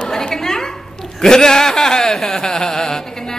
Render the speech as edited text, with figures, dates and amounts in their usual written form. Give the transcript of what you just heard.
Ada kenal? Kenal. Kita kenal.